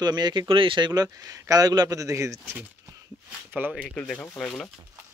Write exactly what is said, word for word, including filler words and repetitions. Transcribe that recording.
তো আমি এক এক করে এই শাড়িগুলোর কালারগুলো আপনাদের দেখিয়ে দিচ্ছি। ফলাও, এক এক করে দেখাও কালারগুলো।